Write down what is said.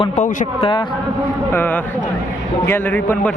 पण पाहू शकता, गॅलरी पण भरली.